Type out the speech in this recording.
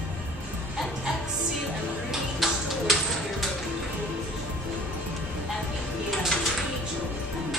And exhale and reach towards the hero position. And inhale and reach over.